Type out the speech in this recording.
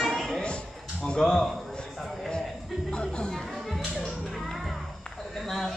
Oke, monggo. Elizabeth. Kenal.